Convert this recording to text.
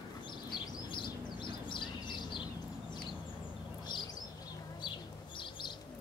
(no speech)